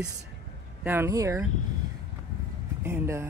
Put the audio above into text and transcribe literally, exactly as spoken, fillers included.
Down here, and uh,